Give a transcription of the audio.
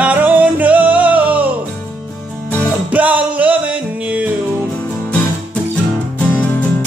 I don't know about loving you.